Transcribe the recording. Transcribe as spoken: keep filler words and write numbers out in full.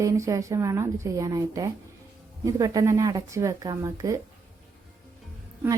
അതിന് ശേഷം വേണം ഇത് ചെയ്യാനായിട്ട്. ഇത് പെട്ടെന്ന് തന്നെ അടച്ച് വെക്കാം നമുക്ക്.